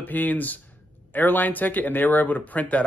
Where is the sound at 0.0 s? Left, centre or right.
Left.